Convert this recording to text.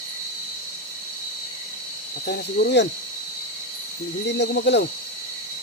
Patay na siguro yan. Hindi na gumagalaw.